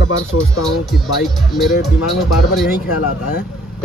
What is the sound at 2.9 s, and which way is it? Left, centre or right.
Speech, left.